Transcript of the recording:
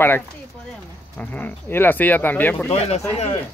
Para... Sí, podemos. Ajá. Y la silla también. Porque... La silla.